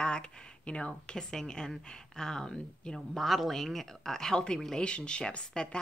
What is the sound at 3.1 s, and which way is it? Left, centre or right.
A woman's voice, centre.